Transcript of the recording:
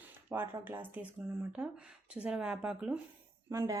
Water glass తీసుకున్నాను అనమాట. చూసారా వేపాకులు మన.